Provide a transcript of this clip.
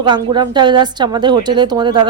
গাঙ্গুরামটা just আমাদের হোটেলে তোমাদের দাদা।